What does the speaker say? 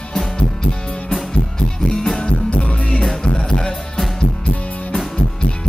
Ian Dolly ever had.